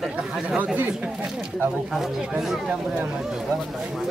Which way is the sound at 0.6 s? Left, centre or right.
Right.